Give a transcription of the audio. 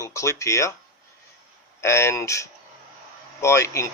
Clip here, and by